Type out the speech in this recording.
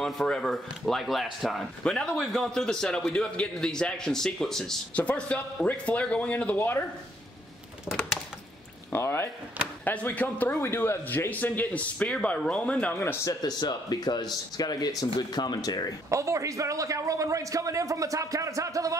On forever like last time. But now that we've gone through the setup, we do have to get into these action sequences. So first up, Ric Flair going into the water. All right. As we come through, we do have Jason getting speared by Roman. Now I'm going to set this up because it's got to get some good commentary. Oh, Voorhees better look out. Roman Reigns coming in from the top countertop to the